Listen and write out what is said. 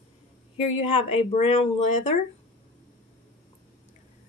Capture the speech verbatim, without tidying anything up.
Here you have a brown leather.